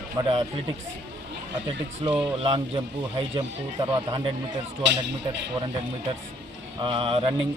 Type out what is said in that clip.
మరి అథ్లెటిక్స్లో long jump, high jump, తర్వాత 100 meters, 200 meters, 400 meters running.